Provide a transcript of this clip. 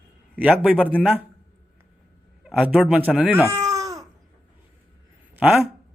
ಯಾಕೆ ಬೈಬಾರ್ದು ನಿನ್ನ? ಅದು ದೊಡ್ಡ ಮನುಷ್ಯನ ನೀನು? ಹಾಂ.